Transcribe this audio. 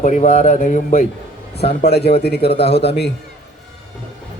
परिवार नवी मुंबई सानपाड्याच्या वतीने करत आहोत आम्ही.